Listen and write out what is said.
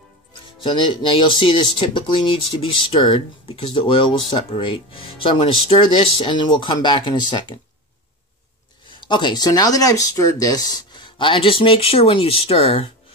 So now you'll see this typically needs to be stirred because the oil will separate. So I'm going to stir this and then we'll come back in a second. Okay, so now that I've stirred this, and just make sure when you stir